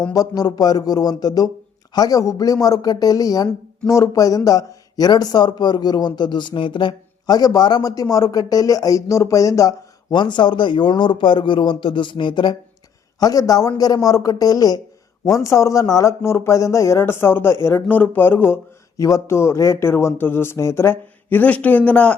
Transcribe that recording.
900 ರೂಪಾಯಿವರೆಗೂ ಇರುವಂಥದ್ದು. ಹಾಗೆ ಹುಬ್ಬಳ್ಳಿ ಮಾರುಕಟ್ಟೆಯಲ್ಲಿ 800 ರೂಪಾಯಿದಿಂದ 2000 ರೂಪಾಯಿವರೆಗೂ ಇರುವಂಥದ್ದು ಸ್ನೇಹಿತರೆ. ಹಾಗೆ ಬಾರಾಮತಿ ಮಾರುಕಟ್ಟೆಯಲ್ಲಿ 500 ರೂಪಾಯಿಯಿಂದ 1700 ರೂಪಾಯಿವರೆಗೂ ಇರುವಂಥದ್ದು ಸ್ನೇಹಿತರೆ. ಹಾಗೆ ದಾವಣಗೆರೆ ಮಾರುಕಟ್ಟೆಯಲ್ಲಿ 1400 ರೂಪಾಯಿದಿಂದ 2200 ರೂಪಾಯಿವರೆಗೂ ಇವತ್ತು ರೇಟ್ ಇರುವಂಥದ್ದು ಸ್ನೇಹಿತರೆ. ಇದಿಷ್ಟು ಇಂದಿನ.